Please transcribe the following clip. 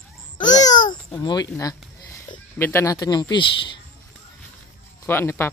Wala. Umuwi na. Benta natin yung fish. Kuha ni Papa.